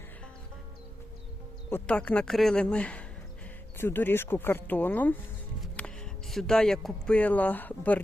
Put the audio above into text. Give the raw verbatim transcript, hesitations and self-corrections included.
Отак накрили ми цю доріжку картоном. Сюди я купила.